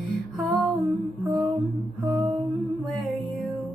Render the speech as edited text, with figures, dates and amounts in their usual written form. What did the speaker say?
Home, home, home, where you.